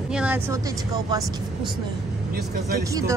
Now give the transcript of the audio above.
Мне нравятся вот эти колбаски вкусные. Мне сказали, Такие что...